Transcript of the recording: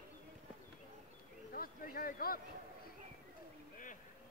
Das Michael, komm!